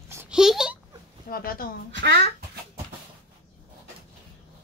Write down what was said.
嘿嘿，小宝不要动哦。好。